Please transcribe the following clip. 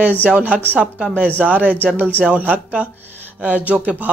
ज़ियाउल हक साहब का मज़ार है, जनरल ज़ियाउल हक का, जो कि।